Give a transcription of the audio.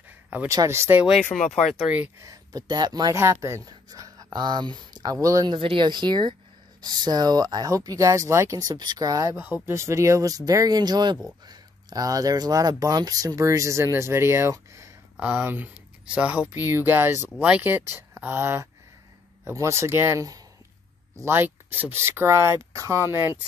I would try to stay away from a part 3, but that might happen. I will end the video here. So I hope you guys like and subscribe. I hope this video was very enjoyable. There was a lot of bumps and bruises in this video. So I hope you guys like it. And once again, like, subscribe, comment.